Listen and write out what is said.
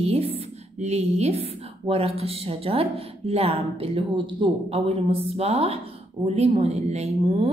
Leaf ورق الشجر، lamp اللي هو الضوء أو المصباح، وليمون الليمون.